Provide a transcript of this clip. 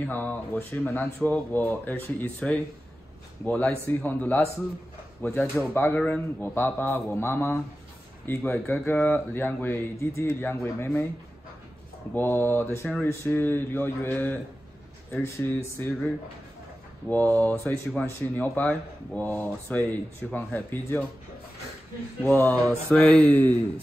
你好，我是梅南卓，我21岁，我来自洪都拉斯，我家就八个人，我爸爸、我妈妈，一位哥哥，两位弟弟，两位妹妹。我的生日是6月24日。我最喜欢吃牛排，我最喜欢喝啤酒，我最。